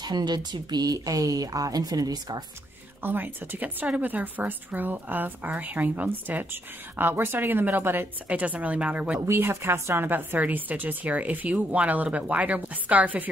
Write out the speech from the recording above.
Intended to be a infinity scarf. All right, so to get started with our first row of our herringbone stitch, we're starting in the middle, but it doesn't really matter. We have cast on about 30 stitches here. If you want a little bit wider scarf, if